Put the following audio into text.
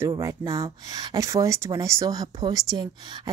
through right now. At first, when I saw her posting, I